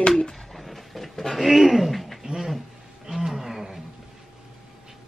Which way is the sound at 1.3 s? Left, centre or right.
Centre.